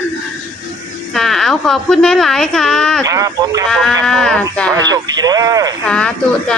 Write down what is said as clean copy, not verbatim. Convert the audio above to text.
ค่ะ เอาขอบคุณหลายๆค่ะ ครับผมครับผมครับผม จ้า ขอให้โชคดีเด้อ สาธุจ้า